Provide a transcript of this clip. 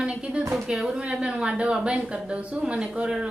મને કીધું હતું કે ઉર્મિલાબેન, હું આ દવા બંધ કરી દઉં છું, મને.